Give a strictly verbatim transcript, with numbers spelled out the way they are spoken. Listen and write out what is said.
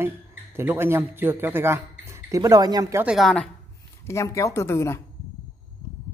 Thì lúc anh em chưa kéo tay ga thì bắt đầu anh em kéo tay ga này, anh em kéo từ từ này.